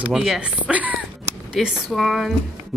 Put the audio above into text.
Yes. This one.